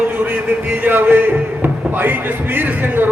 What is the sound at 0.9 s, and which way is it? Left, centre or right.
A man's voice, right.